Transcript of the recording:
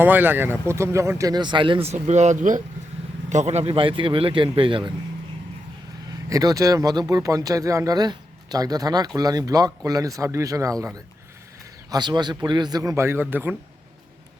সময় লাগে না। প্রথম যখন ট্রেনের সাইলেন্স বাজবে তখন আপনি বাড়ি থেকে বেরোলে ট্রেন পেয়ে যাবেন। এটা হচ্ছে মদনপুর পঞ্চায়েতের আন্ডারে, চাকদা থানা, কল্যাণী ব্লক, কল্যাণী সাব ডিভিশনের আন্ডারে। আশেপাশে পরিবেশ দেখুন, বাড়িঘর দেখুন।